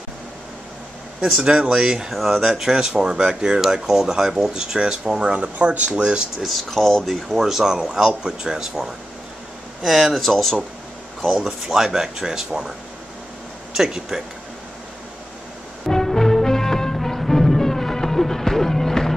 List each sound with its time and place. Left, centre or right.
1.2 s speech: centre
6.4 s speech: centre
7.4 s speech: centre
9.8 s speech: centre
11.4 s speech: centre
13.7 s speech: centre
15.9 s music: centre